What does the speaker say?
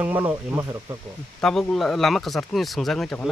Mano ema hai rok ta ko. Tabuk lama kwchar tini swngjagwi tongo na.